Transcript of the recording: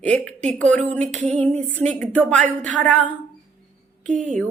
একটি করুণ ক্ষীণ স্নিগ্ধ বায়ুধারা কে।